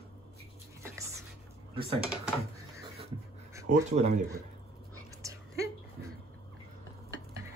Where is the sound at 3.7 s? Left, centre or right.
Right.